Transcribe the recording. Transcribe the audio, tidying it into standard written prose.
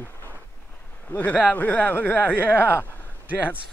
Look at that, look at that, look at that, yeah. Dance.